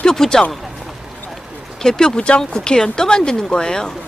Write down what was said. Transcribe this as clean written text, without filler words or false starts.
개표 부정 국회의원 또 만드는 거예요.